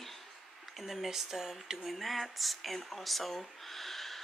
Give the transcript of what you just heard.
In the midst of doing that and also